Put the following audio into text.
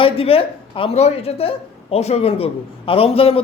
দিবে, আমরাও এটাতে অংশগ্রহণ করব। আর রমজানের মধ্যে।